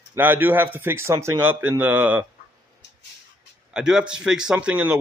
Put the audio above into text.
Now I do have to fix something up in the... I do have to fix something in the